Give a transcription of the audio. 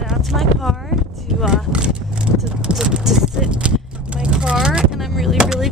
Out to my car to sit in my car, and I'm really, really